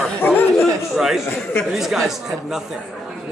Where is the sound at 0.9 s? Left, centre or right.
Centre.